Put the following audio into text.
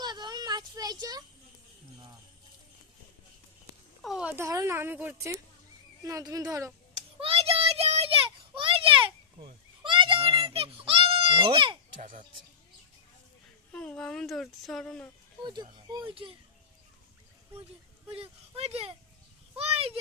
বাবা মাছ পেয়েছো? না। ও ধরো না, আমি করছি না, তুমি ধরো। ওই যে ওই যে ওই যে ওই যে কই? ওই যে ওই যে, ও বাবা, ওই যে। চেঁচাচ্ছে। ও আমি ধরছি, ধরো না। ওই যে ওই যে ওই যে ওই যে ওই যে ওই যে।